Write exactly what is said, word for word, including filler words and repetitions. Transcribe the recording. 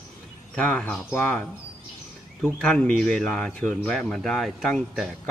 ถ้าหากว่า ทุกท่านมีเวลาเชิญแวะมาได้ตั้งแต่